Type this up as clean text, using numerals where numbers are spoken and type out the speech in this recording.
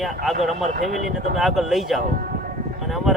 આગળ અમારા ફેમિલીને તમે આગળ લઈ જાઓ અને અમારા.